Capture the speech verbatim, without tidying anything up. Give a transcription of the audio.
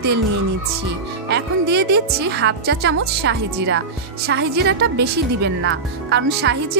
তেল নিয়ে নিচ্ছি। এখন দিয়ে দিচ্ছি হাফ চা চামচ শাহি জিরা। শাহি জিরাটা বেশি দিবেন না, কারণ শাহি জিরা।